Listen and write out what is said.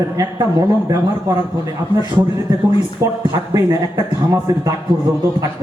একটা মলম ব্যবহার করার ফলে আপনার শরীরে কোনো স্পট থাকবেই না, একটা ঘামাচের দাগ পর্যন্ত থাকবে।